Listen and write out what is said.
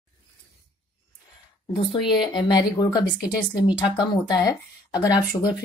दोस्तों ये मैरीगोल्ड का बिस्किट है, इसलिए मीठा कम होता है। अगर आप शुगर फ्री